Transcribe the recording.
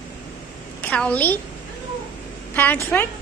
Kelly, Patrick.